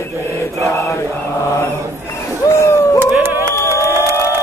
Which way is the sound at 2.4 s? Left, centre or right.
Left.